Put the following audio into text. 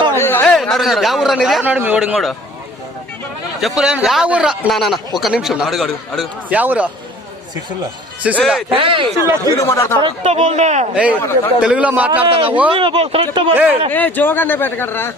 Yeah ఊర్రా నీది? మీ ఓడి ఇంకోడు చెప్పు. యా ఊర్రా? నా నా, ఒక నిమిషం నా. అడుగు అడుగు అడుగు. యా ఊరు? సిరిసిల్ల. ఏయ్, తెలుగులో మాట్లాడుతున్నావు. జోగన్న పెట్టగలరా?